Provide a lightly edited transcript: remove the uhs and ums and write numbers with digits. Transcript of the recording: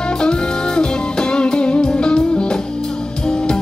(no speech)